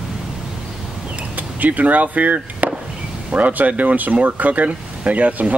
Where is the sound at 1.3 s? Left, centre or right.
Right.